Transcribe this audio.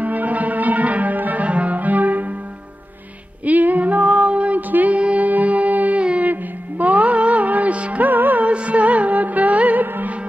İnan ki başka sebep.